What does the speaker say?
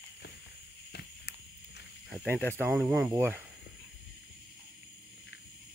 I think that's the only one, boy.